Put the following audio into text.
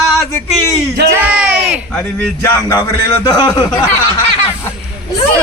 की जय. आणि मी जाम घाबरलेलो होतो.